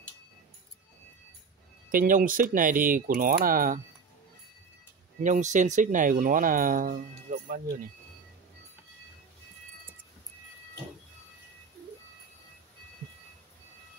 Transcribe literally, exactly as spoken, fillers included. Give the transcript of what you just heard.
Cái nhông xích này thì của nó là nhông sên xích này của nó là rộng bao nhiêu nhỉ?